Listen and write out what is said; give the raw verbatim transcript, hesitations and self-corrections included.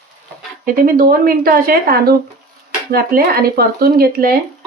इथे मी दोन मिनटं असे तांदूळ घातले आणि परतून घेतले.